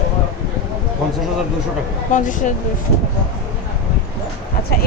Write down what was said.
50,200 টাকা। 50,200 টাকা। আচ্ছা।